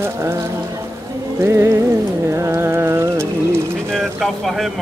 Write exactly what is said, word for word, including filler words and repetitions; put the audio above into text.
Mine Taufahema.